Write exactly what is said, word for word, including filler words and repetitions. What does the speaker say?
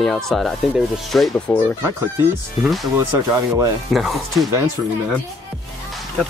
The outside. I think they were just straight before. Can I click these? Mm-hmm. Or will it start driving away? No. It's too advanced for me, man. Got